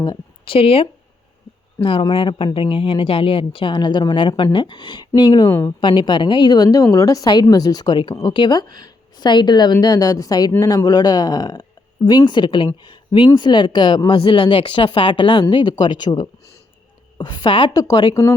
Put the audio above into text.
சரியா? நான் ரொம்ப நேரம் பண்ணுறேங்க, ஏன்னா ஜாலியாக இருந்துச்சா, அதனால தான் ரொம்ப நேரம் பண்ணேன். நீங்களும் பண்ணி பாருங்கள். இது வந்து உங்களோட சைடு மசில்ஸ் குறைக்கும். ஓகேவா? சைடில் வந்து அந்த சைடுனா நம்மளோட விங்ஸ் இருக்கு இல்லைங்க, விங்ஸில் இருக்க மசில் வந்து எக்ஸ்ட்ரா ஃபேட்டெல்லாம் வந்து இது குறைச்சி விடும். ஃபேட்டு குறைக்கணும்.